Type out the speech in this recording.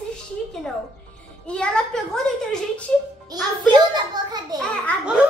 Chique, não. E ela pegou o detergente e enfiou na boca dele. É, abriu.